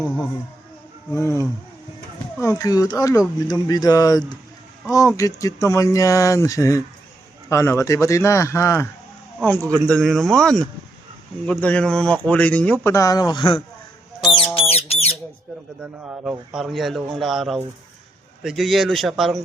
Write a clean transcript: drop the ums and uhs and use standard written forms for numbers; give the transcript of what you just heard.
Ang cute. I love me ng bidad. Oh, cute-cute naman yan. Ano, bati-bati na, ha. Oh, ang gaganda niyo naman. Ang ganda niyo naman mga kulay ninyo. Panano. Pa, dilim na guys, pero ang ganda ng araw. Parang yellow ang araw. Medyo yellow siya, parang.